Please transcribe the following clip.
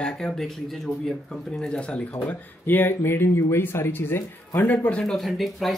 है, आप देख लीजिए जो भी है कंपनी ने जैसा लिखा हुआ है, ये made in UAE सारी चीजें 100% ऑथेंटिक। प्राइस।